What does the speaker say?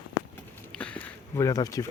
Вигляд автівки.